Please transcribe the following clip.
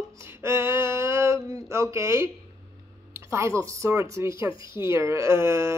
Okay. Five of Swords we have here.